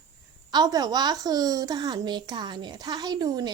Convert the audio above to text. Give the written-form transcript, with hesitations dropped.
เอาแบบว่าคือทหารอเมริกาเนี่ย ถ้าให้ดูเนี่ย